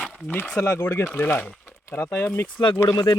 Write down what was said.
Mix लागवड घेतलेला आहे. तर आता या मिक्स लागवडमध्ये